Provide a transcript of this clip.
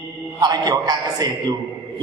อะไรเกี่ยวกับการเกษตรอยู่